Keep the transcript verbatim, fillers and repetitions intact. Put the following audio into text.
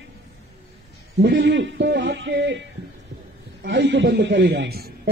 Middle तो आपके आई को बंद करेगा।